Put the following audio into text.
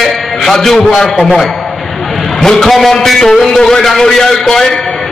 সাজু হোৱাৰ সময়। মুখ্যমন্ত্ৰী তৰুণ গগৈ ডাঙৰীয়াই কয়।